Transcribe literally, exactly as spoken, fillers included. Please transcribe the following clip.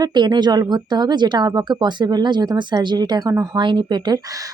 টেনে জল ভরতে হবে, যেটা আমার পক্ষে পসিবল না, যেহেতু আমার সার্জারিটা এখনও হয়নি পেটের।